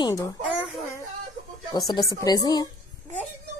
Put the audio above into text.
Lindo. Gostou da surpresinha? Gostei.